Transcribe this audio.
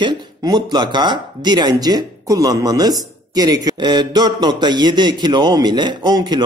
Mutlaka direnci kullanmanız gerekiyor. 4.7 kilo ohm ile 10 kilo.